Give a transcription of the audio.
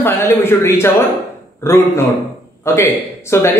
Finally, we should reach our root node. Okay, so that